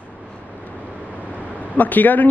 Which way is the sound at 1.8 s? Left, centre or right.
Left.